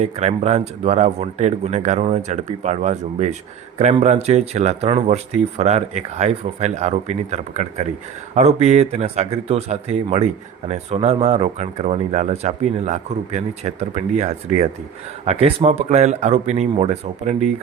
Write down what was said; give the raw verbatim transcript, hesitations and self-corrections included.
Crime branch દ્વારા wanted ગુનેગારોને ઝડપી પાડવા ઝુંબેશ. ક્રાઇમ બ્રાન્ચે છેલ્લા ત્રણ વર્ષથી ફરાર એક હાઈ પ્રોફાઇલ આરોપીની ધરપકડ કરી. આરોપીએ તેના સાગરીતો સાથે મળી અને સોનામાં રોકાણ કરવાની લાલચ આપીને લાખો રૂપિયાની છેતરપિંડી આચરી હતી. આ કેસમાં પકડાયેલ આરોપીની મોડસ ઓપરેન્ડી.